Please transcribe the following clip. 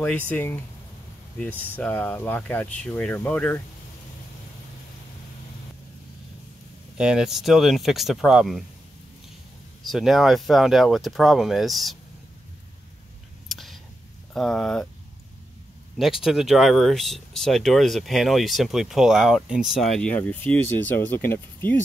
Replacing this Lockactuator motor, and it still didn't fix the problem. So now I've found out what the problem is. Next to the driver's side door is a panel you simply pull out. Inside you have your fuses. I was looking at fuses.